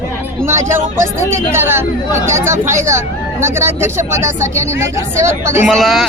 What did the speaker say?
माझ्या उपस्थितीत करा की त्याचा फायदा नगराध्यक्ष पदासाठी आणि नगरसेवक पदासाठी. तुम्हाला.